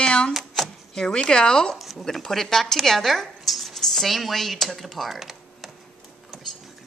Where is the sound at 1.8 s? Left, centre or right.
Centre.